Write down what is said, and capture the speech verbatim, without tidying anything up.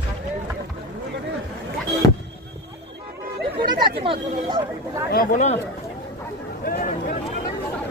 पुढे जाते मग. बोला ना.